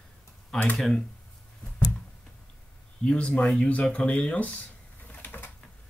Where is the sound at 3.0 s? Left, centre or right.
Centre.